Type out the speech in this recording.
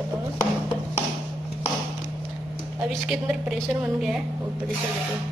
अब इसके अंदर प्रेशर बन गया है और प्रेशर देखो।